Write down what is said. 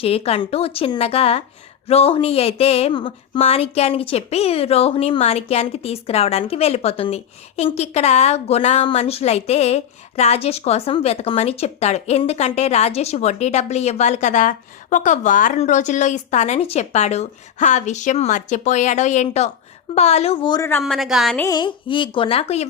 అంటూ చిన్నగా రోహిణి అయితే మాణిక్యానికి చెప్పి రోహిణి మాణిక్యానికి తీసుకురావడానికి వెళ్ళిపోతుంది. ఇంకిక్కడ గుణ మనుషులైతే రాజేష్ కోసం వెతకమని చెప్తాడు. ఎందుకంటే రాజేష్ వడ్డీ డబ్బులు ఇవ్వాలి కదా, ఒక వారం రోజుల్లో ఇస్తానని చెప్పాడు. ఆ విషయం మర్చిపోయాడో ఏంటో. బాలు ఊరు రమ్మనగానే ఈ గుణకు.